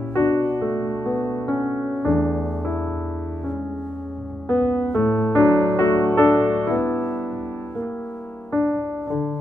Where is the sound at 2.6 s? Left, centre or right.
Left.